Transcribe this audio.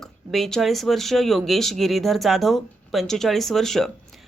42 वर्ष, योगेश गिरीधर जाधव, 45 वर्ष.